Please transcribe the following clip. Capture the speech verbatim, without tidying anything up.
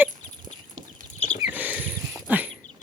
Ай.